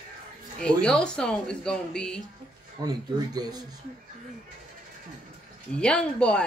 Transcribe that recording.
And your song is gonna be. Only three guesses. Young Boy.